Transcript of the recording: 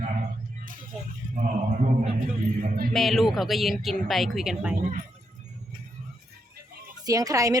แม่ลูกเขาก็ยืนกินไปคุยกันไปนะ เสียงใครไม่